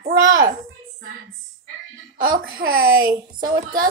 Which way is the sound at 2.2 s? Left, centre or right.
Right.